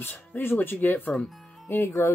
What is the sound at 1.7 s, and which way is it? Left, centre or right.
Speech, left.